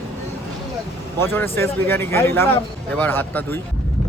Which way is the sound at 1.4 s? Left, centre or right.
Centre.